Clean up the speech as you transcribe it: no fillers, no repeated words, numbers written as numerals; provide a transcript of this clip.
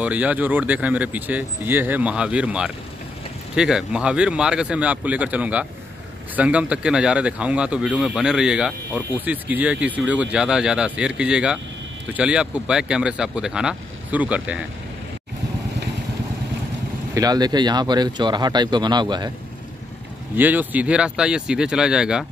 और यह जो रोड देख रहे हैं मेरे पीछे, ये है महावीर मार्ग। ठीक है, महावीर मार्ग से मैं आपको लेकर चलूँगा, संगम तक के नज़ारे दिखाऊंगा, तो वीडियो में बने रहिएगा और कोशिश कीजिएगा कि इस वीडियो को ज़्यादा से ज़्यादा शेयर कीजिएगा। तो चलिए आपको बैक कैमरे से आपको दिखाना शुरू करते हैं। फिलहाल देखिए यहाँ पर एक चौराहा टाइप का बना हुआ है। ये जो सीधे रास्ता है ये सीधे चला जाएगा।